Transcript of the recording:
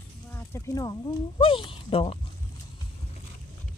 ว่าจะพี่น้องอุ้ยดอก